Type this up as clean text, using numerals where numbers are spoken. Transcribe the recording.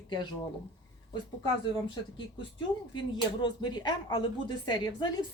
Кежуалом. Ось показую вам ще такий костюм. Він є в розмірі М, але буде серія. Взагалі.